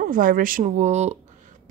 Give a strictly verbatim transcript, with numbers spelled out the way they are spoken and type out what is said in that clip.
Vibration will.